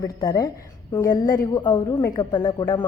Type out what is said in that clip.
ಬಿಡ್ತಾರೆ. ಎಲ್ಲರಿಗೂ ಅವರು ಮೇಕಪ್ಪನ್ನು ಕೂಡ.